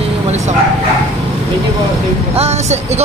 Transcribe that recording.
Umalis ako. Thank you po. Thank you. Ah, ikaw.